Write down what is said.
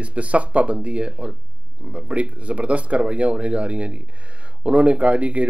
इस पर सख्त पाबंदी है और बड़ी ज़बरदस्त कार्रवाइयाँ होने जा रही हैं जी। उन्होंने कहा जी कि।